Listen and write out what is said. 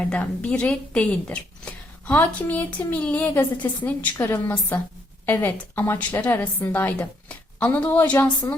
Biri değildir? Hakimiyeti Milliye Gazetesi'nin çıkarılması. Evet, amaçları arasındaydı. Anadolu Ajansı'nın